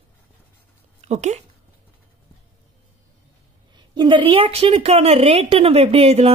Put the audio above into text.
Okay, இந்த ரியாக்ஷனுக்கான ரேட்டை நம்ம எப்படி எழுதலாம்?